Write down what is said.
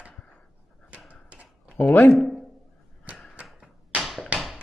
All in.